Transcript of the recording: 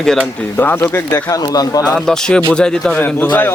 Guarantee. দর্শকে দেখান উলান পালান। আমার দর্শককে বুঝাই দিতে হবে কিন্তু ভাই।